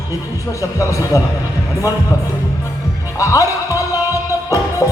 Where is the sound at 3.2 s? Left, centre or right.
Left.